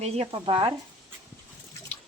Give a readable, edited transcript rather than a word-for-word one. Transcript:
Veji che pa bar.